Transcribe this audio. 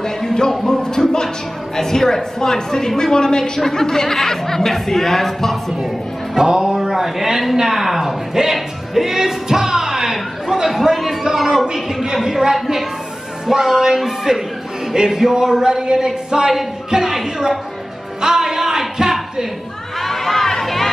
That you don't move too much, as here at Slime City, we want to make sure you get as messy as possible. All right, and now it is time for the greatest honor we can give here at Nick's Slime City. If you're ready and excited, can I hear a aye, aye, Captain? Aye, aye,